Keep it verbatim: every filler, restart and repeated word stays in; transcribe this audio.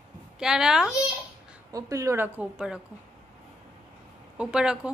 क्या रहा? वो पिल्लो रखो, ऊपर रखो, ऊपर रखो।